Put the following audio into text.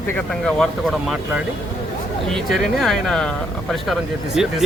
వ్యక్తిగతంగా వారితో కూడా మాట్లాడి ఈ చర్యని ఆయన పరిష్కారం చేసి.